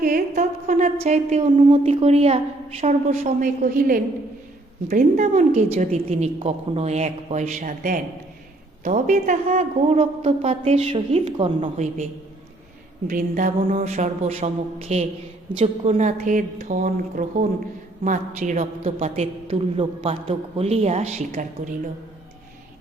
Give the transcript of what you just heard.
তৎক্ষণাৎ যাইতে অনুমতি করিয়া সর্বসমে কহিলেন, বৃন্দাবনকে যদি তিনি কখনো এক পয়সা দেন তবে তাহা গৌরক্তপাতের সহিত গণ্য হইবে। বৃন্দাবনও সর্বসমক্ষে যজ্ঞনাথের ধন গ্রহণ মাতৃরক্তপাতের তুল্য পাতক বলিয়া স্বীকার করিল।